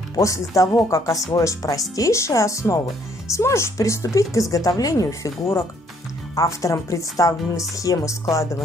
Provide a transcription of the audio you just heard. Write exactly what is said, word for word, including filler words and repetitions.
После того, как освоишь простейшие основы, сможешь приступить к изготовлению фигурок. Автором представлены схемы складывания.